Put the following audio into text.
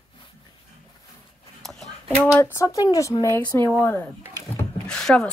You know what? Something just makes me want to shove a